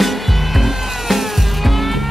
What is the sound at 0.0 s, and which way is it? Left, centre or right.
Music, centre.